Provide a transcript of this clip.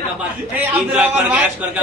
बाद एंजॉय करके ऐश करके।